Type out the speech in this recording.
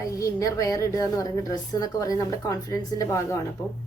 ഈ inner wear ഇടുക എന്ന് പറയുന്ന ഡ്രസ്സ് എന്നൊക്കെ പറയുന്നത് നമ്മുടെ കോൺഫിഡൻസിന്റെ ഭാഗമാണ്. അപ്പോൾ